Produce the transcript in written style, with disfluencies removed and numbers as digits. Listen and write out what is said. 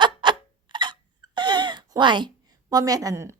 ห่วย บ่แม่นอัน